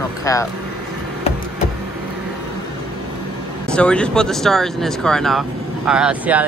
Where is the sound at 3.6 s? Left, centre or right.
Centre.